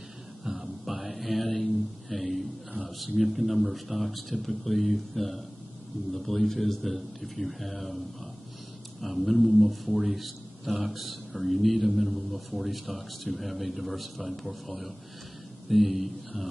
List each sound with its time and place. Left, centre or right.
0.5 s mantra: centre
3.2 s a man's voice: centre
9.0 s a man's voice: centre